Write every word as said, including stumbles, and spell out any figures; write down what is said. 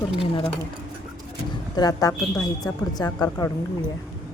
करून घेणार आहोत. तर आता आपण बाहीचा पुढचा आकार काढून घेऊया.